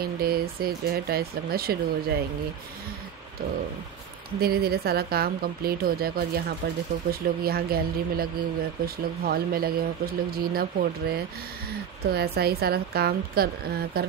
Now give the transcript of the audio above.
Day से जो है टाइल्स लगना शुरू हो जाएंगी। तो धीरे धीरे सारा काम कंप्लीट हो जाएगा। और यहाँ पर देखो कुछ लोग यहाँ गैलरी में लगे हुए हैं, कुछ लोग हॉल में लगे हुए हैं, कुछ लोग जीना फोड़ रहे हैं। तो ऐसा ही सारा काम कर।